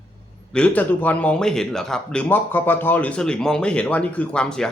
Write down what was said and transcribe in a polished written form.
หรือจตุพรมองไม่เห็นเหรอครับ หรือม็อบคปทหรือสลิมมองไม่เห็นว่านี่คือความเสีย